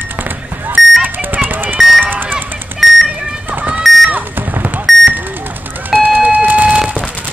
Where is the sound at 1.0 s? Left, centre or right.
Right.